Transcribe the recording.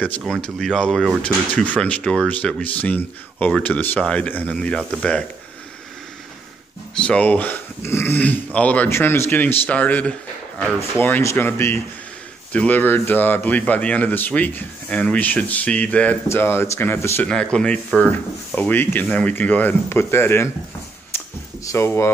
That's going to lead all the way over to the two French doors that we've seen over to the side and then lead out the back. So all of our trim is getting started. Our flooring is going to be delivered, I believe, by the end of this week, and we should see that it's going to have to sit and acclimate for a week, and then we can go ahead and put that in. So